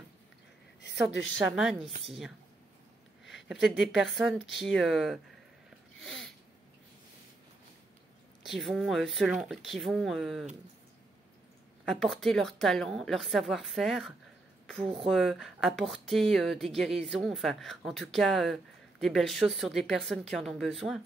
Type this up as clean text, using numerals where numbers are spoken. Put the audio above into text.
C'est une sorte de chaman ici. Hein. Il y a peut-être des personnes qui vont apporter leur talent, leur savoir-faire pour apporter des guérisons, enfin, en tout cas, des belles choses sur des personnes qui en ont besoin.